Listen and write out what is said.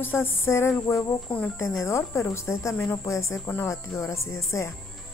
Gusta hacer el huevo con el tenedor, pero usted también lo puede hacer con la batidora si desea.